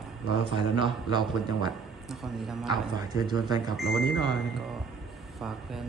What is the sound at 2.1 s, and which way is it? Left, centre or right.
Speech, centre.